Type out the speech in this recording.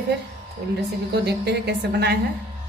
फिर full recipe को देखते हैं कैसे बनाए हैं।